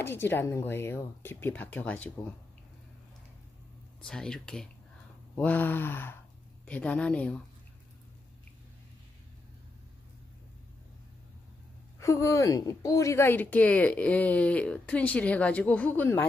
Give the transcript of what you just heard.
빠지질 않는 거예요. 깊이 박혀가지고. 자, 이렇게. 와, 대단하네요. 흙은 뿌리가 이렇게 튼실해가지고 흙은 많이.